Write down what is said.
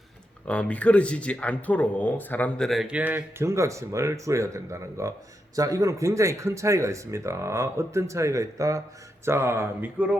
미끄러지지 않도록 사람들에게 경각심을 주어야 된다는 거. 자, 이거는 굉장히 큰 차이가 있습니다. 어떤 차이가 있다? 자, 미끄러.